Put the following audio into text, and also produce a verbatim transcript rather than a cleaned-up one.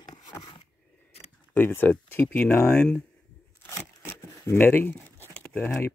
I believe it's a T P nine Medi. Is that how you